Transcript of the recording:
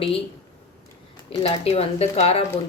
இல்லாட்டி வந்து காரா பூந்தி.